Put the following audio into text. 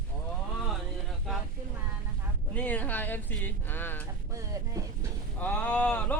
อ๋อ นี่นะครับ เปิดขึ้นมานะคะ นี่นะครับ FC เปิดให้ FC อ๋อ